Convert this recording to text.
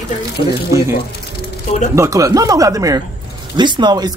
No, come on. No, no, we have them here. This now is